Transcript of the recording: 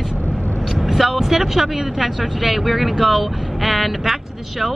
So instead of shopping at the tack store today, we're gonna go and back to the show.